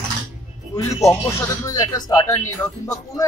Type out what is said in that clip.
তুমি যদি কম্বোর সাথে তুমি একটা স্টার্টার নিয়ে নাও কিংবা কোনো।